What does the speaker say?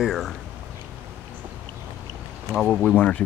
There. Probably one or two.